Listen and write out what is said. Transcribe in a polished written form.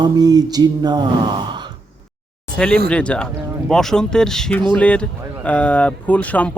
আমি জিন্নাহ। সেলিম রেজা বসন্তের শিমুলের ফুল।